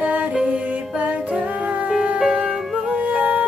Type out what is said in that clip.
Daripadamu ya.